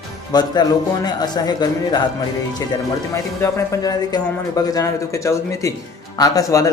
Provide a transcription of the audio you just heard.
વધતા લોકોને અસહ્ય ગરમીની રાહત મળી રહી છે. જ્યારે મળતી માહિતી મુજબ આપણે પણ જણાવી કે હવામાન વિભાગે જણાવ્યું હતું કે 14મીથી આકાશ વાદળ.